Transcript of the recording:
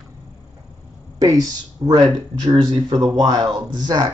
Base red jersey for the Wild, Zach